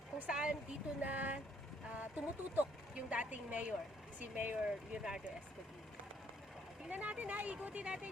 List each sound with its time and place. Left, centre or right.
0.3 s speech: centre
4.6 s speech: centre
6.9 s speech: right